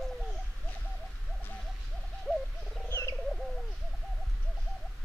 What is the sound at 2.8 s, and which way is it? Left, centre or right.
Bird, left.